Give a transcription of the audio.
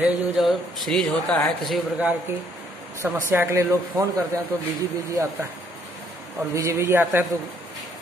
जो सीरीज होता है, किसी भी प्रकार की समस्या के लिए लोग फ़ोन करते हैं तो बिजी बिजी आता है, और बिजी बिजी आता है तो।